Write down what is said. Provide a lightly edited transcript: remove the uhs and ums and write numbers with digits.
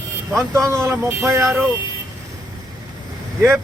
1936.